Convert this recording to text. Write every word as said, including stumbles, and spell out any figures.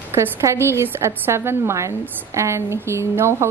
Because Caddy is at seven months and he know how.